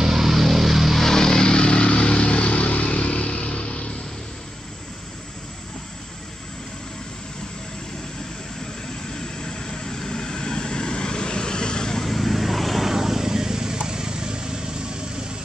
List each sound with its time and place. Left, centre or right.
0.0 s vehicle: centre
0.9 s vehicle: centre; by 3.9 s left
9.1 s vehicle: left
12.0 s vehicle: centre
12.9 s vehicle: centre; by 15.3 s right